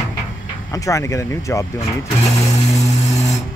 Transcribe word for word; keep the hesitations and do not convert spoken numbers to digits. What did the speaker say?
I'm trying to get a new job doing YouTube.